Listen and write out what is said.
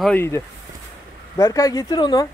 Daha iyiydi. Berkay getir onu.